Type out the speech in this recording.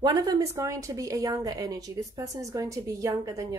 One of them is going to be a younger energy. This person is going to be younger than your